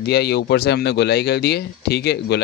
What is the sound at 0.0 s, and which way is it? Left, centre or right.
Speech, left.